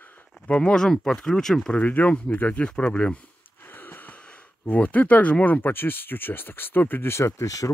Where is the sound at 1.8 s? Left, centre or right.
Left.